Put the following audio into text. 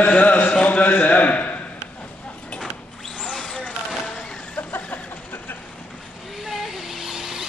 Does apologize to Adam.